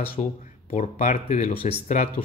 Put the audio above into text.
Por parte de los estratos.